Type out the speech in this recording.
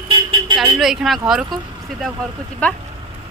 ଚାଲିଲୁ ଏଇକ୍ଷଣା ଘରକୁ, ସିଧା ଘରକୁ ଯିବା।